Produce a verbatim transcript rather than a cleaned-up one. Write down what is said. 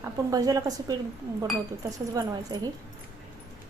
आपण भज्याला कसं पीठ बनवतो तसंच बनवायचं हे.